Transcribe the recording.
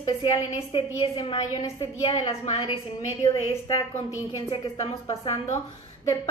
Especial en este 10 de mayo, en este Día de las Madres, en medio de esta contingencia que estamos pasando, de